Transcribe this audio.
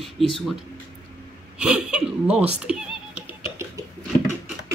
Is what? Lost.